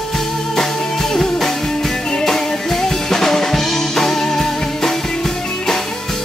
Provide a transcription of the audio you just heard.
Yeah, they so right.